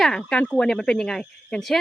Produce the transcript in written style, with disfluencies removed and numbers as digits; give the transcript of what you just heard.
อย่างการกลัวเนี่ยมันเป็นยังไง อย่างเช่น